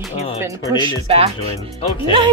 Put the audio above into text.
You've been pushed back. Conjoined. Okay.